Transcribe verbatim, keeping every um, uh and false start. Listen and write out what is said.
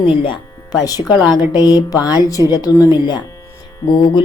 പശുക്കളാകട്ടെ പാൽ ചുരത്തുന്നുമില്ല. ഗോകുല.